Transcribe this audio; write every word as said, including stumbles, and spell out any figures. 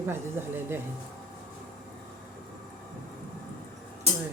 भाजी झालेली आहे.